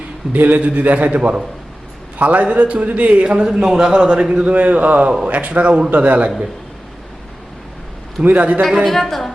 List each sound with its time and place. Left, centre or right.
0.3 s a man's voice: right
0.6 s a man's voice: right
3.4 s a man's voice: centre; by 6.3 s right
8.2 s a man's voice: right
8.8 s a woman's voice: centre